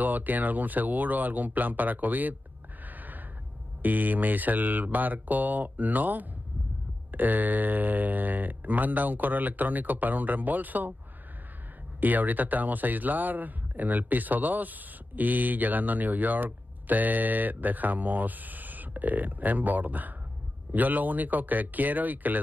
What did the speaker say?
¿Tienen algún seguro, algún plan para COVID? Y me dice el barco, no. Manda un correo electrónico para un reembolso y ahorita te vamos a aislar en el piso 2 y llegando a New York te dejamos en borda. Yo lo único que quiero y que les